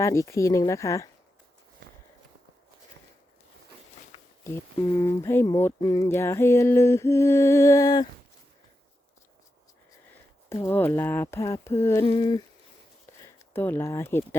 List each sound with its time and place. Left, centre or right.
0.0 s speech: centre
4.4 s speech: centre
10.5 s speech: centre